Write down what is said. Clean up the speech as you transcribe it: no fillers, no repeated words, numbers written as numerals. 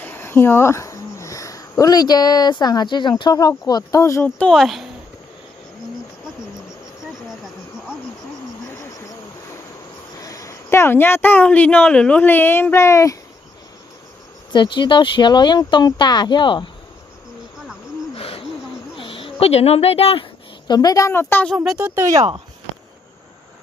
Yog, wb li ces xeem hais tsis tseem rho hlo kuam taug zus tuaj. Tej zaum nyaj tag li no lwm lub hli nplej txawm tsis tau siav los yeej too tas thiab. Koj cov no nplej daj, cov nplej daj no tag zog nplej tuaj tw yom.